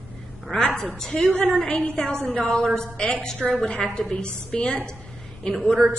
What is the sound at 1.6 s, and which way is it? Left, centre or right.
A woman's voice, left.